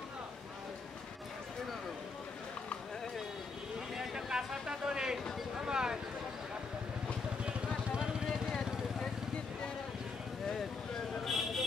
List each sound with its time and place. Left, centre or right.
3.9 s a sound: centre
7.4 s vehicle: centre
11.1 s vehicle: centre